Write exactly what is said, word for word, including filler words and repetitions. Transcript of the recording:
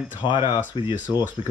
Tight ass with your sauce because